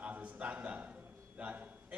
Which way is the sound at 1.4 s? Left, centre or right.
Right.